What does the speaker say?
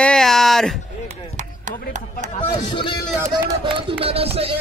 यार। सुनील यादव ने बहुत ही मेहनत से।